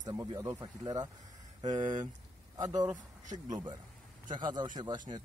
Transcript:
Systemowi Adolfa Hitlera. Adolf Schicklgruber przechadzał się właśnie.